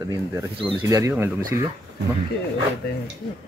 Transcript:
También de registro domiciliario en el domicilio, ¿no?